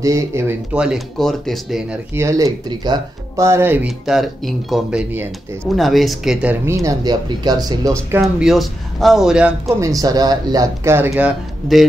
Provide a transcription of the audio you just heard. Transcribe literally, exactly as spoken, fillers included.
De eventuales cortes de energía eléctrica para evitar inconvenientes. Una vez que terminan de aplicarse los cambios, ahora comenzará la carga del